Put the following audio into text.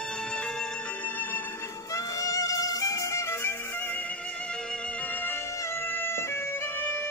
(no speech)